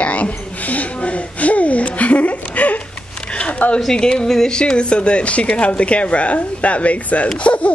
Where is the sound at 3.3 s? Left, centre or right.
Left.